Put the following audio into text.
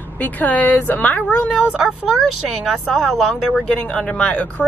because my real nails are flourishing. I saw how long they were getting under my acrylic.